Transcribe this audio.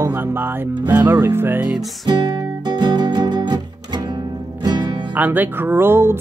And my memory fades. And the crowd